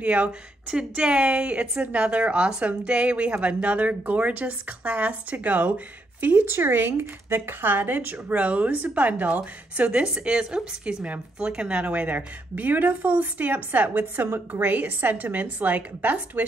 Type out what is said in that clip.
Today, it's another awesome day. We have another gorgeous class to go featuring the Cottage Rose Bundle. So this is, oops, excuse me, I'm flicking that away there. Beautiful stamp set with some great sentiments like best wishes.